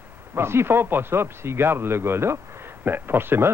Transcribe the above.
Et s'ils font pas ça, puis s'ils gardent le gars là, ben forcément,